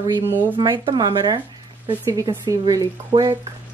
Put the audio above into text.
Remove my thermometer. Let's see if you can see really quick.